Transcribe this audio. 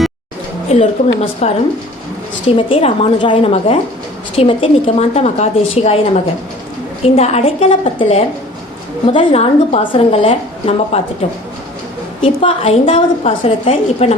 எல்லோருக்கும் நமஸ்காரம். ஸ்ரீமதி ராமானுஜாய நமக. ஸ்ரீமதி நிகமாந்த மகாதேசிகாய நமக. இந்த அடைக்கல பத்தில் முதல் 4 பாசுரங்களை நம்ம பார்த்துட்டோம். இப்போ ஐந்தாவது பாசுரத்தை இப்போ நம்ம